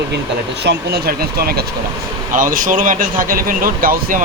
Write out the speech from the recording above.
Green colour, এটা সম্পূর্ণ ঝাড়খান্ড স্টোনে কাজ করা। আর আমাদের showroom address Dhaka Elephant Road, Gausia.